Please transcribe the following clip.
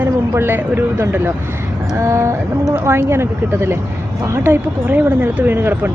മുമ്പുള്ള ഒരു ഇതുണ്ടല്ലോ, നമുക്ക് വാങ്ങിക്കാനൊക്കെ കിട്ടത്തില്ലേ, അപ്പോൾ ആ ടൈപ്പ് കുറേ ഇവിടെ നിലത്ത് വീണ് കിടപ്പുണ്ട്.